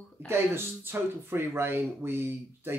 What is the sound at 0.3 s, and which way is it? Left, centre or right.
Speech, right.